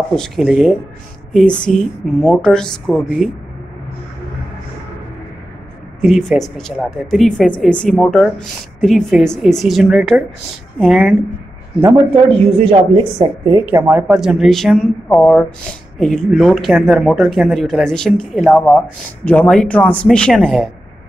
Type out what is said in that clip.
उसके लिए AC Motors को भी थ्री फेज पे चलाते हैं। Three phase AC motor, three phase AC generator. And number third usage आप लिख सकते हैं कि हमारे पास जनरेशन और लोड के अंदर, मोटर के अंदर यूटिलाइजेशन के अलावा जो हमारी ट्रांसमिशन है।